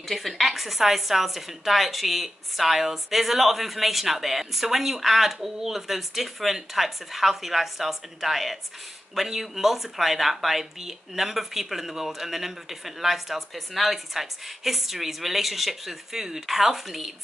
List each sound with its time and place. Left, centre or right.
0.1 s speech: centre